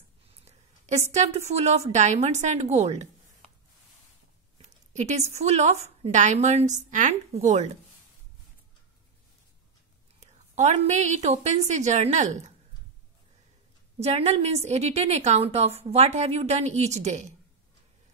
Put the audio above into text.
Stuffed full of diamonds and gold. It is full of diamonds and gold. Or may it opens a journal. Journal means a written account of what have you done each day.